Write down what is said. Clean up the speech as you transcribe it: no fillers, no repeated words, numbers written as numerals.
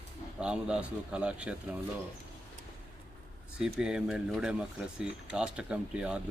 రామదాసు కళాక్షేత్రంలో CPIML new democracy రాష్ట్ర committee.